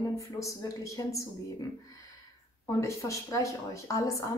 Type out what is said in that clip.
Fluss wirklich hinzugeben. Und ich verspreche euch, alles andere